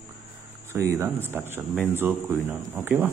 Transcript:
So இதுதான் இந்த structure பென்சோகுயினோன். ஓகேவா?